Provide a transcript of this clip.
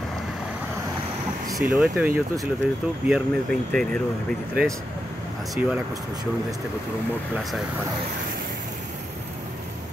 Siloé TV en YouTube, Siloé TV en YouTube, viernes 20 de enero de 2023. Así va la construcción de este futuro Mall Plaza de Palabora.